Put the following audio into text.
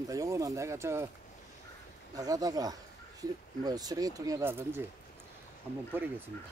요거는 내가 저 나가다가 뭐 쓰레기통에라든지 한번 버리겠습니다.